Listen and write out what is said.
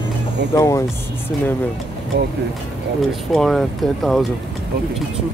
Okay. That one is 16 mm. Okay. So it's 410,000. Okay. 52.